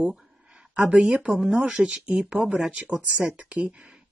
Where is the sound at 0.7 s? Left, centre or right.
Right.